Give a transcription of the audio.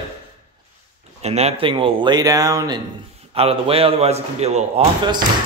And that thing will lay down and out of the way. Otherwise, it can be a little office.